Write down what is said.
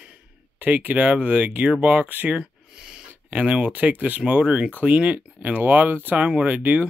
Take it out of the gearbox here, and then we'll take this motor and clean it. And a lot of the time what I do